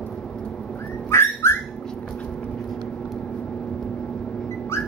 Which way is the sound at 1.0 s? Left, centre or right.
Left.